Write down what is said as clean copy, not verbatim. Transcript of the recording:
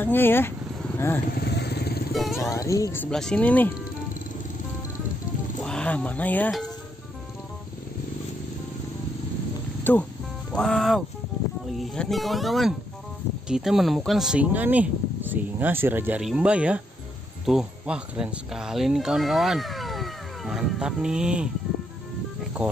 Ya. Nah, kita cari ke sebelah sini nih. Wah, mana ya? Tuh, wow. Lihat nih kawan-kawan. Kita menemukan singa nih. Singa si Raja Rimba ya. Tuh, wah keren sekali nih kawan-kawan. Mantap nih. Ekor.